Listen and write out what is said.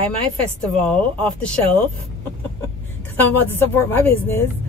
My festival off the shelf because I'm about to support my business.